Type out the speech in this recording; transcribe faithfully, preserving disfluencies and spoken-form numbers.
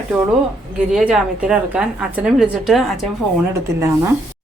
പറ്റുള്ളൂ ഗിരിയെ ജാമ്യത്തിലിറക്കാൻ. അച്ഛനെ വിളിച്ചിട്ട് അച്ഛൻ ഫോൺ എടുത്തില്ല എന്ന്.